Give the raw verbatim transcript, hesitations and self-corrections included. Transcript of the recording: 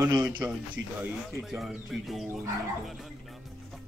No, chanchito, ahí este chanchito bonito.